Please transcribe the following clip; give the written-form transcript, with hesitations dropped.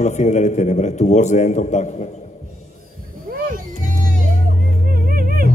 La fine delle tenebre, Towards the End of Darkness.